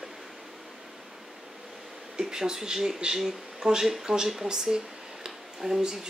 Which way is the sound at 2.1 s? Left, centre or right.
Right.